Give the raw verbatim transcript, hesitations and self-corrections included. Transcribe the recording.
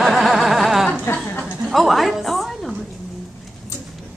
Oh, I, oh, I know what you mean.